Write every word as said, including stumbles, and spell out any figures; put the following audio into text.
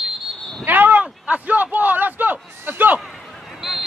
Aaron, that's your ball. Let's go. Let's go.